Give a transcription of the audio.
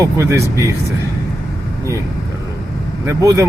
Кудись бігти. Ні, кажу, не будемо.